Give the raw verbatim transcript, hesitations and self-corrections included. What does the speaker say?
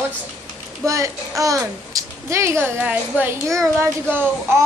But, um, there you go, guys. But you're allowed to go all.